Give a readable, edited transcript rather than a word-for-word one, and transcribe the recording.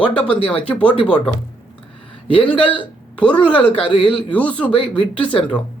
ஓட்டப்பந்தயம் வச்சு போட்டி போட்டோம். எங்கள் பொருள்களுக்கு அருகில் யூசுஃபை விட்டு சென்றோம்.